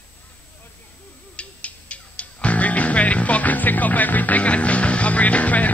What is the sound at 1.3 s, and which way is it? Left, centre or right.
Music, left.